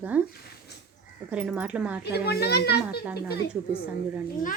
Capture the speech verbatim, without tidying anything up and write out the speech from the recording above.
ఒక రెండు మాటలు మాట్లాడండి అంటే మాట్లాడినాడు, చూపిస్తాను చూడండి.